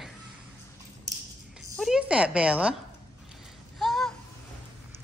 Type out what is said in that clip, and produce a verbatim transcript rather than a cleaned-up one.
What is that, Bella? Huh?